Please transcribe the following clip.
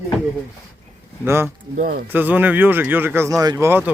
Його. Да? Да. Це дзвонив Йожик, Йожика знають багато.